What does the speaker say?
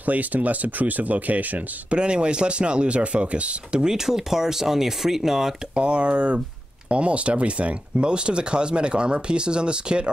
placed in less obtrusive locations. But anyways, let's not lose our focus. The retooled parts on the Afreet Noct are almost everything. Most of the cosmetic armor pieces on this kit are